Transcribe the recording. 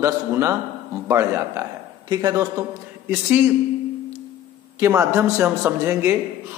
10 गुना बढ़ जाता है। ठीक है दोस्तों, इसी के माध्यम से हम समझेंगे।